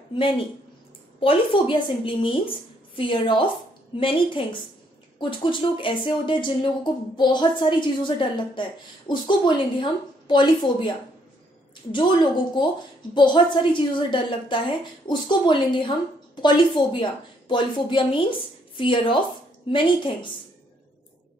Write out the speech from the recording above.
Many. Polyphobia simply means fear of many things. कुछ कुछ लोग ऐसे होते हैं जिन लोगों को बहुत सारी चीजों से डर लगता है, उसको बोलेंगे हम पॉलीफोबिया। जो लोगों को बहुत सारी चीजों से डर लगता है उसको बोलेंगे हम polyphobia. Polyphobia means fear of many things.